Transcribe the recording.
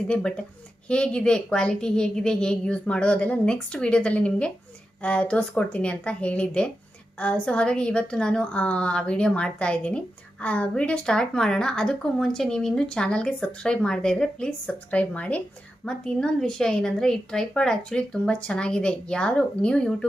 ಇದೆ, ಬಟ್ ಹೇಗಿದೆ, ಕ್ವಾಲಿಟಿ ಹೇಗಿದೆ, ಹೇಗೆ ಯೂಸ್ ಮಾಡೋದು, ಅದೆಲ್ಲ ನೆಕ್ಸ್ಟ್ ವೀಡಿಯೋದಲ್ಲಿ ನಿಮಗೆ ತೋರಿಸ್ಕೊಡ್ತೀನಿ ಅಂತ ಹೇಳಿದ್ದೆ. ಸೊ ಹಾಗಾಗಿ ಇವತ್ತು ನಾನು ಆ ವಿಡಿಯೋ ಮಾಡ್ತಾ ಇದ್ದೀನಿ. ವಿಡಿಯೋ ಸ್ಟಾರ್ಟ್ ಮಾಡೋಣ. ಅದಕ್ಕೂ ಮುಂಚೆ ನೀವು ಇನ್ನೂ ಚಾನಲ್ಗೆ ಸಬ್ಸ್ಕ್ರೈಬ್ ಮಾಡದೇ ಇದ್ದರೆ ಪ್ಲೀಸ್ ಸಬ್ಸ್ಕ್ರೈಬ್ ಮಾಡಿ. ಮತ್ತು ಇನ್ನೊಂದು ವಿಷಯ ಏನಂದರೆ, ಈ ಟ್ರೈಪಾಡ್ ಆ್ಯಕ್ಚುಲಿ ತುಂಬ ಚೆನ್ನಾಗಿದೆ. ಯಾರು ನೀವು ಯೂಟ್ಯೂಬ್.